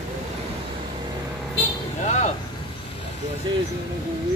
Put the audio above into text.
Ya. Bose wis ngono kuwi.